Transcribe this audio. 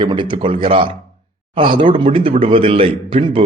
முடித்துக் கொள்கிறார். ஆனால் அதோடு முடிந்து விடுவதில்லை. பின்பு